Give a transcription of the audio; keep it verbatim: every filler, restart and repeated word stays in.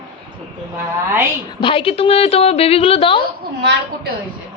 ছোট ভাই। ভাইকে তুমি ওই তোমার বেবিগুলো দাও। খুব মারকুটে হয়েছে।